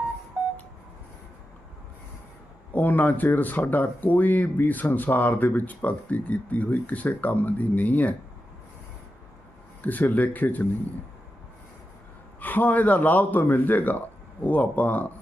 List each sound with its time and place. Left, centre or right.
2.7 s speech: left
9.8 s speech: left
12.4 s speech: left